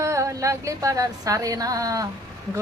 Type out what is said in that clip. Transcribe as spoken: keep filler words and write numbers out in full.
লাগলে পারার সারে না।